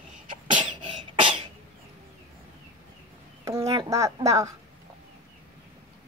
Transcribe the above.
ពងញ៉ាំដល់ដោះ។